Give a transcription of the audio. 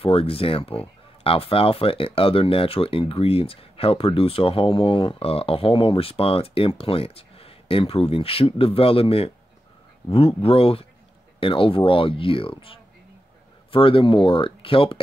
For example, alfalfa and other natural ingredients help produce a hormone response in plants, improving shoot development, root growth, and overall yields. Furthermore, kelp.